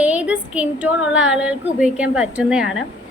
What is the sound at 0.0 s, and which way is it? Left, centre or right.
Speech, centre.